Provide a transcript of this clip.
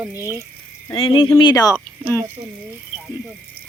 ต้นนี้ นี่คือมีดอก ต้นนี้สามต้น